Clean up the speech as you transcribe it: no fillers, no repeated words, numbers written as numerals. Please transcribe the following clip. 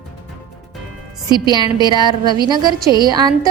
CP and Berar रविनगरचे आंतर.